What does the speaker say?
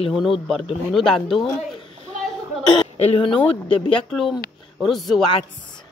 الهنود برضو، الهنود عندهم، الهنود بياكلوا رز وعدس.